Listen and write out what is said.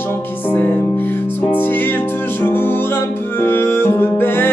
Gens qui s'aiment sont-ils toujours un peu rebelles?